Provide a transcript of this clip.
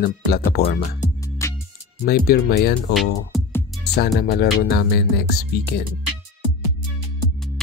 Ng plataporma. May pirma yan o sana malaro namin next weekend.